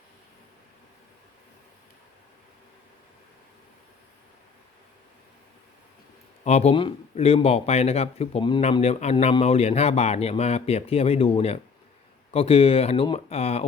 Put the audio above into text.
อ๋อผมลืมบอกไปนะครับที่ผมนำเอาเหรียญ5 บาทเนี่ยมาเปรียบเทียบให้ดูเนี่ย ก็คือหนุ